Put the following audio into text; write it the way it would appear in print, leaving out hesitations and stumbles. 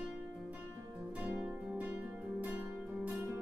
(no speech)